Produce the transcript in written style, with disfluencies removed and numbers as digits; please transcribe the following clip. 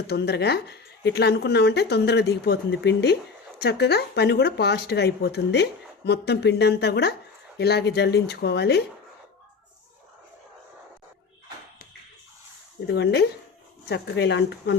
తొందరగా ఇట్లా అనుకున్నామంటే తొందరగా దిగిపోతుంది పిండి, చక్కగా పని కూడా ఫాస్ట్గా అయిపోతుంది. మొత్తం పిండి అంతా కూడా ఇలాగే జల్లించుకోవాలి. ఇదిగోండి చక్కగా ఇలా.